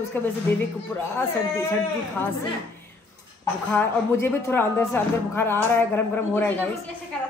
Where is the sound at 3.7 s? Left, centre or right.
Centre.